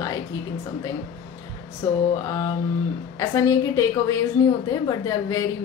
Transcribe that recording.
Like eating something. So ऐसा नहीं है कि टेक अवेज नहीं होते, but they are very